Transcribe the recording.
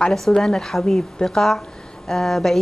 على سوداننا الحبيب، بقاع بعيد.